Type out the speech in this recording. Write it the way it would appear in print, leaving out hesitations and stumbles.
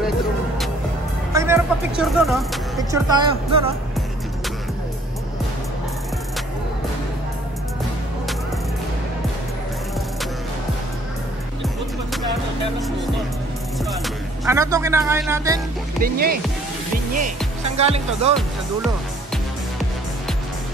Ay, meron pa picture doon, oh. Picture tayo doon, oh. Ano to kinakain natin? Binye. Binye. Saan galing to doon? Sa dulo.